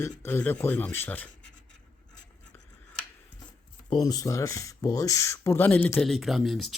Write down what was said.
Öyle koymamışlar. Bonuslar boş. Buradan 50 TL ikramiyemiz çıktı.